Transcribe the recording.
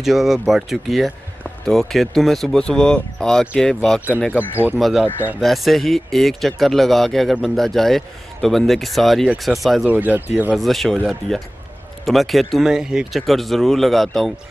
जो है वो बढ़ चुकी है। तो खेतों में सुबह सुबह आके वॉक करने का बहुत मज़ा आता है। वैसे ही एक चक्कर लगा के अगर बंदा जाए तो बंदे की सारी एक्सरसाइज हो जाती है, वर्जिश हो जाती है। तो मैं खेतों में एक चक्कर ज़रूर लगाता हूँ।